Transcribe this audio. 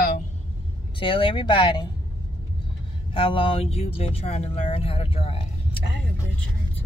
Tell everybody how long you've been trying to learn how to drive. I have been trying to.